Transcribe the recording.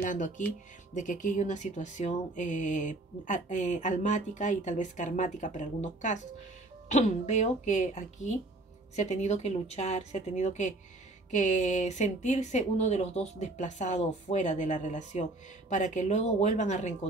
Hablando aquí de que aquí hay una situación almática y tal vez karmática para algunos casos. Veo que aquí se ha tenido que luchar, se ha tenido que sentirse uno de los dos desplazado fuera de la relación para que luego vuelvan a reencontrarse.